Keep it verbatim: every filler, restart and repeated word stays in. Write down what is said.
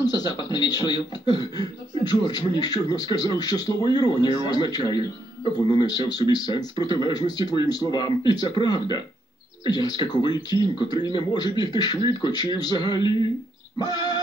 То запах не відчую. Джордж мені щойно сказав, що слово іронія означає. Воно несе в собі сенс протилежності твоїм словам, і це правда. Я скаковий кінь, котрий не може бігти швидко чи взагалі.